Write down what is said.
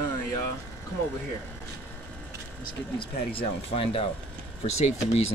Done, y'all. Come over here. Let's get these patties out and find out. For safety reasons.